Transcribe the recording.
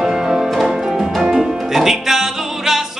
Den dictadura.